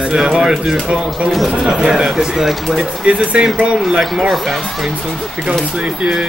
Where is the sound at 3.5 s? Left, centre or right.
Right.